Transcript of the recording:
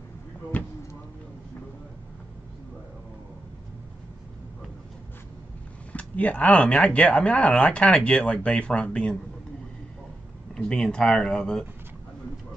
Yeah, I don't know. I mean, I don't know. I kind of get like Bayfront being tired of it.